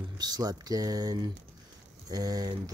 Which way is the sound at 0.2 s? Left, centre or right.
Right.